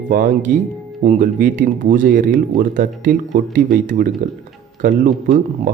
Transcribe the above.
வாங்கி உங்கள் வீட்டின் பூஜை அறையில் ஒரு தட்டில் கொட்டி வைத்து விடுங்கள். கல்லுப்பு.